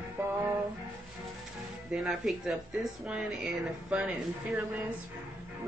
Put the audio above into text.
Fall. Then I picked up this one in Fun and Fearless.